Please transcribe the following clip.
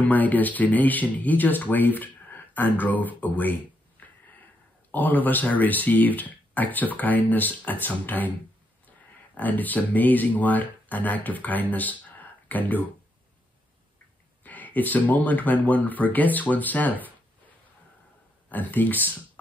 My destination, he just waved and drove away. All of us have received acts of kindness at some time, and it's amazing what an act of kindness can do. It's a moment when one forgets oneself and thinks